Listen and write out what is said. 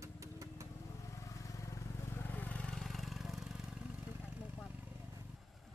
អាចមកបាត់។